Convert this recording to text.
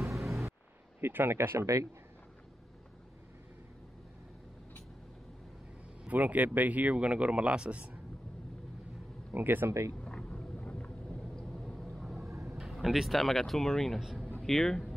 He's trying to catch some bait. If we don't get bait here, we're gonna go to Molasses and get some bait. And this time I got two marinas, here.